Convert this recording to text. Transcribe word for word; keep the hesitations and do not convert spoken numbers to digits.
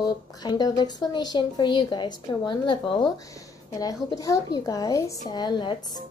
Kind of explanation for you guys per one level, and I hope it helped you guys. And let's